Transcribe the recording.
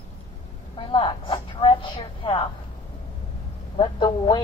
Relax, stretch your calf. Let the weight